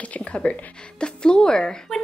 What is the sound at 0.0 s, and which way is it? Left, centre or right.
A woman's voice, left.